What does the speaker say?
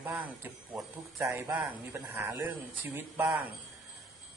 บ้าง เจ็บปวดทุกข์ใจบ้าง มีปัญหาเรื่องชีวิตบ้าง